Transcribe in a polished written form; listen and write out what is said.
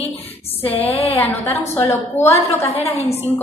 Se anotaron solo 4 carreras en 5